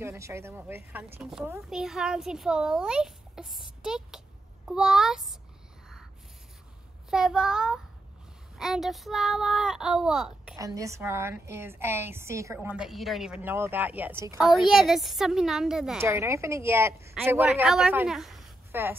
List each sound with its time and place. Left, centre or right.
0.0 s a woman's voice: centre
7.1 s a woman's voice: centre